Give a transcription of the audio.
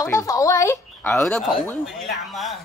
Tới phụ đi. Ờ, tới phụ. Đi làm mà.